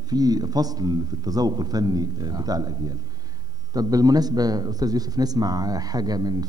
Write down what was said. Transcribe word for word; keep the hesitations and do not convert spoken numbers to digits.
في فصل في التذوق الفني بتاع الأجيال. طب بالمناسبة أستاذ يوسف، نسمع حاجة من.